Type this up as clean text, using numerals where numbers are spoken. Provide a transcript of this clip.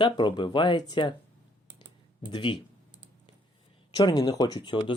Та пробивається 2. Чорні не хочуть цього.